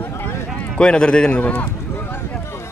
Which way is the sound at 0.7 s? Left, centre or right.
Centre.